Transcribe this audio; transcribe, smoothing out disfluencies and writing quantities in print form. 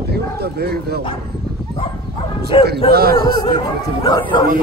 Tem também, né, os veterinários, assistente veterinário.